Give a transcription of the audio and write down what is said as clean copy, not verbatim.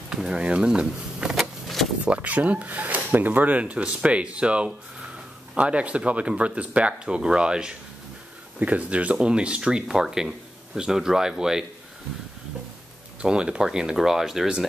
There I am in the flexion. Been converted into a space, so I'd actually probably convert this back to a garage because there's only street parking. There's no driveway. It's only the parking in the garage. There is an